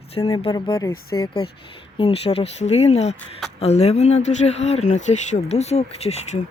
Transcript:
Це не барбарис, це якась інша рослина, але вона дуже гарна. Це що, бузок чи що?